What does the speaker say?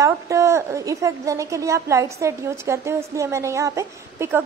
Out effect देने के लिए आप light set use करते हो, इसलिए मैंने यहाँ पे पिकॉक।